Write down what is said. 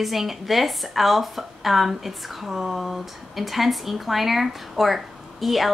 Using this e.l.f., it's called Intense Ink Liner, or ELF.